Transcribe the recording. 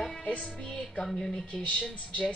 SBA communications.